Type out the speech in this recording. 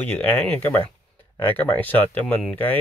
Dự án nha các bạn. Các bạn search cho mình cái.